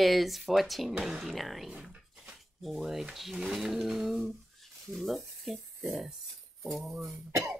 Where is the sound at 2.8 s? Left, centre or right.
Centre.